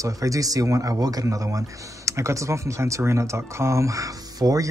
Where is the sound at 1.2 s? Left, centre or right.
Right.